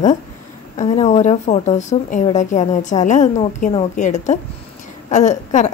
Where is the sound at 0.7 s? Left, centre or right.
Left.